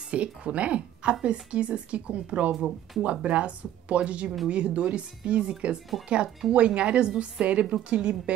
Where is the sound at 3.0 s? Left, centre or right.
Right.